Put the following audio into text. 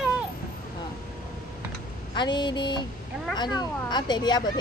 啊，你啊，第二也无。